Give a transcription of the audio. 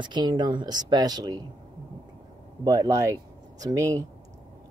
Kingdom especially. But like, to me,